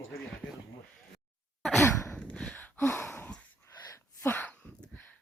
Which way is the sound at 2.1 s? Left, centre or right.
Centre.